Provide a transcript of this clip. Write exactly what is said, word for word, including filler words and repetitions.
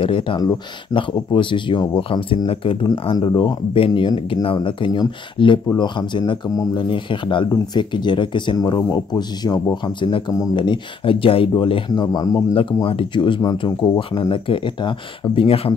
Reetaanlu ndax opposition boo xam si nag duñ àndandoo benn yoon. Ginnaaw nag ñoom lépp loo xam si nag moom la ñuy xeex daal duñ fekk ji rek seen moroomu opposition boo xam si nag moom la ñuy jaay doole normal. Moom nag mu àddi ci Ousmane Sonko wax na nag état bi nga xam.